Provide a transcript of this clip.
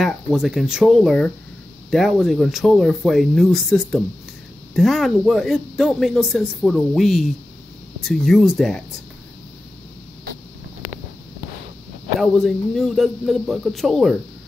That was a controller. That was a controller for a new system. How in the world? It don't make no sense for the Wii to use that. That was a new, that's another controller.